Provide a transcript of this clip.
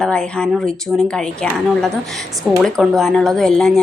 റൈഹാനും റിച്ചുവിനും കഴിക്കാനുള്ളതും സ്കൂളിൽ കൊണ്ടുപോകാനുള്ളതും എല്ലാം ഞാൻ.